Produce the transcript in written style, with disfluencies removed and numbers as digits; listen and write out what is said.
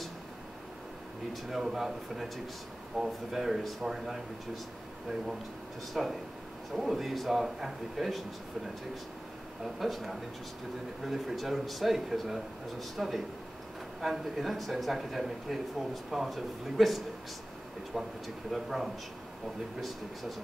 Need to know about the phonetics of the various foreign languages they want to study. So all of these are applications of phonetics. Personally, I'm interested in it really for its own sake as a study. And in that sense, academically, it forms part of linguistics. It's one particular branch of linguistics as a